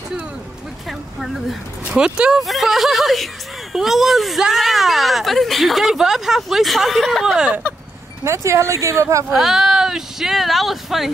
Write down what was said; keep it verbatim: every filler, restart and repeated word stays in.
We can't part of them. What the fuck? What was that? You gave up halfway talking or what? Nancy hella gave up halfway. Oh shit, that was funny.